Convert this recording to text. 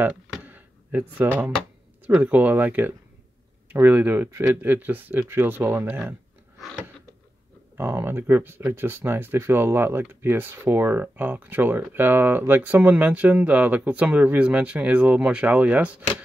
It's really cool. I like it. I really do. It feels well in the hand. And the grips are just nice. They feel a lot like the PS4 controller. Like someone mentioned, like some of the reviews mentioned, is a little more shallow, yes.